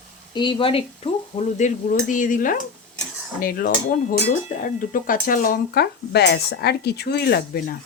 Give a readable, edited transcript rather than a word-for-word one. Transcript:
এইবার একটু হলুদের গুঁড়ো দিয়ে দিলাম, মানে লবণ, হলুদ আর দুটো কাঁচা লঙ্কা, ব্যাস, আর কিছুই লাগবে না।